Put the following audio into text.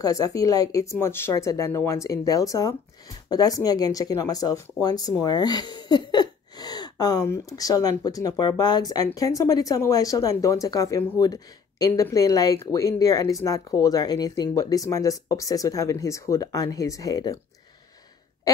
Because I feel like it's much shorter than the ones in Delta. But that's me again checking out myself once more. Sheldon putting up our bags. And can somebody tell me why Sheldon don't take off him hood in the plane? Like, we're in there and it's not cold or anything, but this man just obsessed with having his hood on his head.